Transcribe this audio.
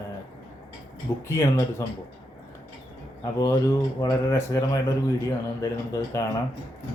Book ചെയ്യണമെന്നൊരു സംഭവം. അപ്പോൾ ഒരു വളരെ രസകരമായിട്ടൊരു വീഡിയോ ആണ്. എന്തായാലും നമുക്കത് കാണാം.